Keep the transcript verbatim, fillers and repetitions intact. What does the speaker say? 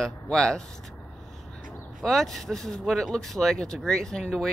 west. But this is what it looks like. It's a great thing to wait.